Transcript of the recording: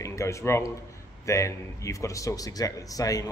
Goes wrong, then you've got a source exactly the same.